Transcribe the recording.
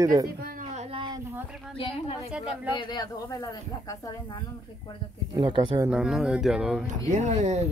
Casi cuando nosotros cuando ¿Quién es la de adobe? La de la casa de Nano, me recuerdo que La casa de Nano es de adobe. También.